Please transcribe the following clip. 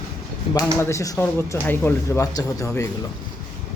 বাংলাদেশের সর্বোচ্চ হাই কোয়ালিটির বাচ্চা হতে হবে এগুলো।